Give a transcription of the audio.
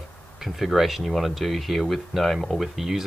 configuration you want to do here with GNOME or with the user.